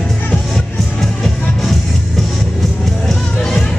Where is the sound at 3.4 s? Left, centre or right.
Centre.